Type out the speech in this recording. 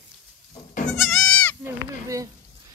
Nu är vi.